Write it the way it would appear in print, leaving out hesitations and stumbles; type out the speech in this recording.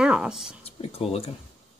House. It's pretty cool looking.